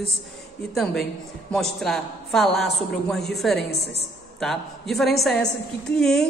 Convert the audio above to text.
E também mostrar, falar sobre algumas diferenças, tá? Diferença é essa de que cliente.